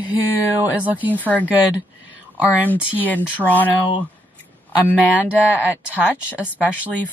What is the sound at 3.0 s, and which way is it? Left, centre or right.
Speech, left.